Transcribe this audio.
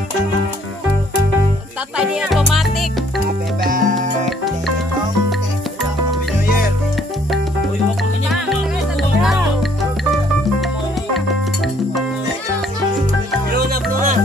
Tatay di automatic. Happy birthday, Ongke. Happy New Year. Uy, wag ko. Blow na, blow na.